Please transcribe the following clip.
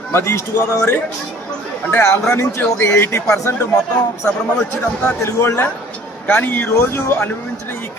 మాది ఈస్ట్ గోదావరి, అంటే ఆంధ్ర నుంచి ఒక 80% మొత్తం శబరిమల వచ్చేదంతా తెలుగు వాళ్ళే. కానీ ఈ రోజు అనుభవించిన ఈ